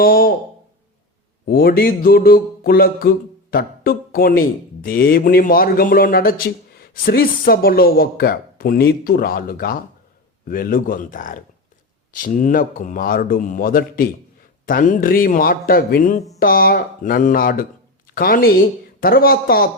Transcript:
ఒడిదుడుకులకు తట్టుకొని దేవుని మార్గంలో నడచి శ్రీసభలో ఒక పునీతురాలుగా వెలుగొందారు. చిన్న కుమారుడు మొదటి తండ్రి మాట వింటానన్నాడు. కానీ తర్వాత.